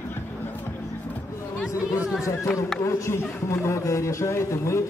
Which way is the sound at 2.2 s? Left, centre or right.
Left.